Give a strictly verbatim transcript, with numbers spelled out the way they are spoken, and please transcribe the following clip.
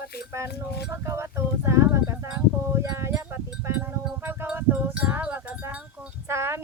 ปฏิปันโนภควโตสาวกสังโฆยายปฏิปันโนภควโตสาวกสังโฆสา